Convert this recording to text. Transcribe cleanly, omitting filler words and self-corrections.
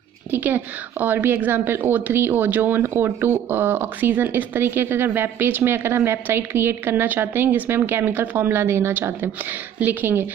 ठीक है, और भी example O3 ozone, O2 oxygen, इस तरीके का अगर वेब पेज में अगर हम वेबसाइट क्रिएट करना चाहते हैं जिसमें हम केमिकल फॉर्मूला देना चाहते हैं, लिखेंगे।